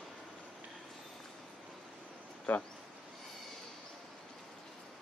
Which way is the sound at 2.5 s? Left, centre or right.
Left.